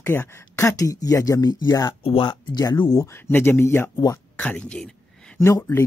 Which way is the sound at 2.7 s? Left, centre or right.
Left.